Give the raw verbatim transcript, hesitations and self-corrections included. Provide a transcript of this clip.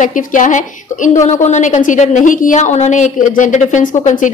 क्या है, तो इन दोनों को उन्होंने कंसीडर नहीं किया, उन्होंने एक जेंडर डिफरेंस को कंसीडर।